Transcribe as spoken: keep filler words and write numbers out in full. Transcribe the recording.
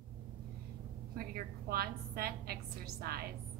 For your quad set exercise.